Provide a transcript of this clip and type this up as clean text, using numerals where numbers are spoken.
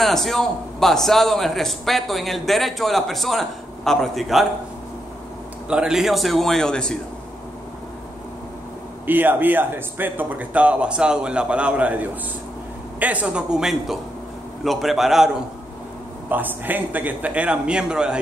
Nación basado en el respeto, en el derecho de las personas a practicar la religión según ellos decidan. Y había respeto porque estaba basado en la palabra de Dios. Esos documentos los prepararon gente que eran miembros de las